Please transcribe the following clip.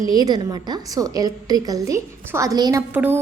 లేదనమాట. So ఎలక్ట్రికల్ది. So అది లేనప్పుడు.